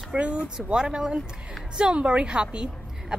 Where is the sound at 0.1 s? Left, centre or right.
Right.